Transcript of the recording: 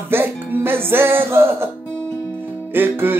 Avec mes erreurs et que